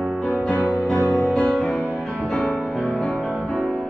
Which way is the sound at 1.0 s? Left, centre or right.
Left.